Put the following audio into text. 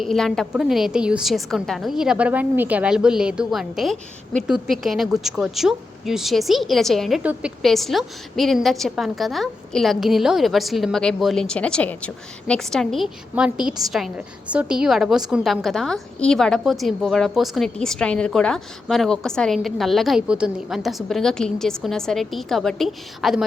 ఇలాంటప్పుడు నేనైతే యూస్ చేసుకుంటాను. ఈ రబ్బర్ బ్యాండ్ మీకు అవైలబుల్ లేదు అంటే మీరు టూత్ పిక్ అయినా గుచ్చుకోవచ్చు. యూజ్ చేసి ఇలా చేయండి. టూత్ పిక్ ప్లేస్లో మీరు ఇందాక చెప్పాను కదా, ఇలా గిన్నెలో రివర్స్లో నిమ్మకాయ బోర్లించైనా చేయొచ్చు. నెక్స్ట్ అండి మన tea strainer. So tea వడపోసుకుంటాం కదా, ఈ వడపోసుకునే టీ స్ట్రైనర్ కూడా మనకు ఒక్కసారి ఏంటంటే నల్లగా అయిపోతుంది. అంతా శుభ్రంగా క్లీన్ చేసుకున్నా సరే టీ కాబట్టి అది.